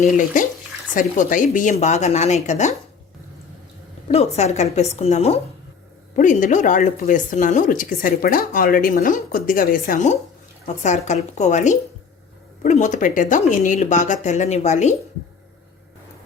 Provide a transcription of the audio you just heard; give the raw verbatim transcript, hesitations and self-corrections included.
నీళ్ళైతే సరిపోతాయి. బియ్యం బాగా నానాయి కదా. ఇప్పుడు ఒకసారి కలిపేసుకుందాము. ఇప్పుడు ఇందులో రాళ్ళుప్పు వేస్తున్నాను రుచికి సరిపడా. ఆల్రెడీ మనం కొద్దిగా వేసాము. ఒకసారి కలుపుకోవాలి. ఇప్పుడు మూత పెట్టేద్దాం. ఈ నీళ్ళు బాగా తెల్లనివ్వాలి.